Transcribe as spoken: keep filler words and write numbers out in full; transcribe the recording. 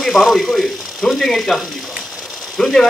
게 바로 이거예요. 전쟁했지 않습니까? 전쟁.